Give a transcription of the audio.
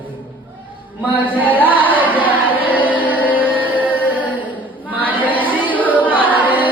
माझ्या राजा रे, माझ्या शिवबा.